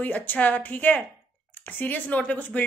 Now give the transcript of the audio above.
अच्छा, ठीक है, सीरियस नोट पे कुछ बिल्ड।